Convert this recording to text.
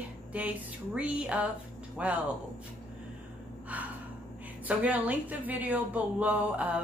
Day 3 of 12. So I'm going to link the video below of